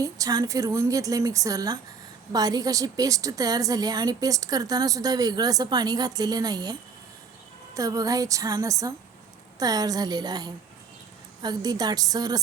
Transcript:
छान फिरवून घेतले मिक्सरला, बारीक अशी पेस्ट तयार झाली आहे आणि पेस्ट करतानासुद्धा वेगळं असं पाणी घातलेलं नाही आहे. तर बघा, हे छान असं तयार झालेलं आहे, अगदी दाटसर.